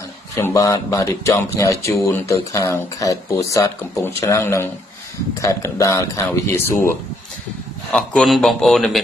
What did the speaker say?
ខ្ញុំបាទបានរៀបចំផ្ញើជូនទៅខាងខេត្តពោធិ៍សាត់ កំពង់ឆ្នាំង និងខេត្តកណ្ដាលខាងវិហារសួរ។ អរគុណបងប្អូនដែលមាន។